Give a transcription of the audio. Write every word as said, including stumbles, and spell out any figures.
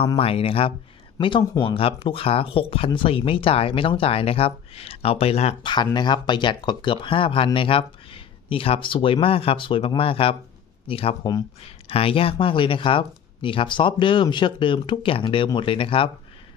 ใหม่นะครับ ไม่ต้องห่วงครับ ลูกค้า หกพันสี่ร้อย ไม่จ่ายไม่ต้องจ่ายนะครับ เอาไปหลักพันนะครับ ประหยัดกว่าเกือบ ห้าพัน นะครับ นี่ครับสวยมากครับ สวยมากๆครับ นี่ครับผมหายากมากเลยนะครับ นี่ครับ soft เดิมเชือกเดิมทุกอย่างเดิมหมดเลยนะครับ